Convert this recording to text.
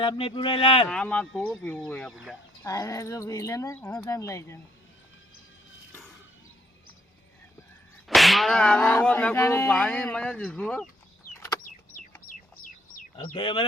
અમને પીવડાય લાલ. આમાં તું પીવું હોય આપણે. અરે તો પી લે ને, હું તને લઈ જાઉં. મારા આવા નકરું પાણી મને દીધું. હવે.